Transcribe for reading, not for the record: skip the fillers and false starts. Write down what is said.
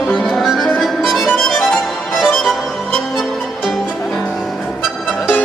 (no speech)